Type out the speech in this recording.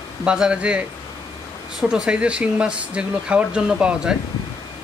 বাজারে যে ছোটো সাইজের শিং মাছ যেগুলো খাওয়ার জন্য পাওয়া যায়,